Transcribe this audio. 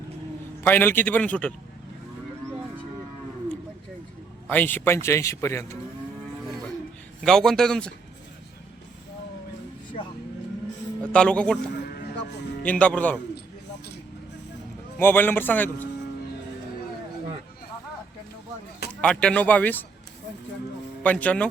Final कितीपर्यंत सुटेल? 80-85 पर्यंत. बरं. गाव कोणतं आहे तुमचं? तालुका कुठला? इंदापूर तालुका. मोबाईल नंबर सांगाय तुमचा. 9822 95.